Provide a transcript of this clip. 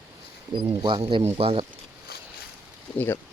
ในมุมกว้างในมุมกว้างครับ นี่ครับ